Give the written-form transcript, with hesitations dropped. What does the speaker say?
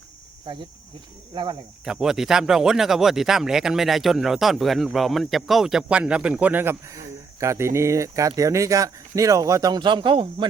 ก็หยุดหลายวันเลยครับ กับวัวที่ท่ามรองคนนะครับวัวที่ท่ามแหลกกันไม่ได้จนเราต้อนเพื่อนเรามันจับเข้าจับควันเราเป็นคนนะครับ ก็ทีนี้ก็เดี๋ยวนี้ก็นี่เราก็ต้องซ้อมเขาเหมือน